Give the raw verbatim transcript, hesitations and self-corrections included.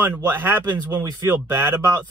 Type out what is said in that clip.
What happens when we feel bad about